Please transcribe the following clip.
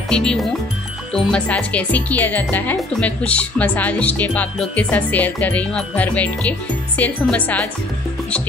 भी हूँ। तो मसाज कैसे किया जाता है, तो मैं कुछ मसाज स्टेप आप लोग के साथ शेयर कर रही हूँ। आप घर बैठ के सेल्फ मसाज।